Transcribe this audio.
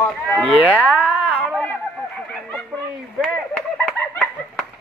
Ya. Kepriwe?